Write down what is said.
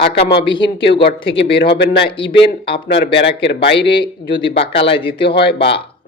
আকামাবিহীন কেউ ঘর থেকে বের হবেন না। ইভেন আপনার ব্যারাকের বাইরে যদি বাকালায় যেতে হয় বা